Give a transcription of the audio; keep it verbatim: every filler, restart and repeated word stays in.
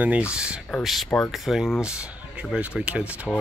And these Earth Spark things, which are basically kids' toys.